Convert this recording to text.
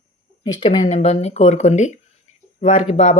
ఇష్టమైన నెంబర్ని కోరుకోండి. వారికి బాబా.